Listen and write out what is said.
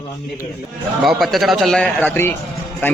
भाऊ, पत्त्याचा डाव चाललाय रात्री. टाइम.